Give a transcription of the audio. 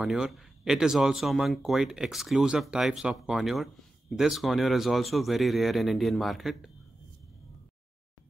Conure. It is also among quite exclusive types of conure. This conure is also very rare in Indian market.